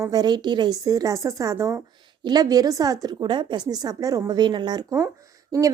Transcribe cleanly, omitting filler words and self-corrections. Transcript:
Variety rice, ரச சாதம், இல்லை வெறும் சாதத்துக்கு கூட பிசைஞ்சு சாப்பிட ரொம்பவே நல்லாயிருக்கும். நீங்கள்.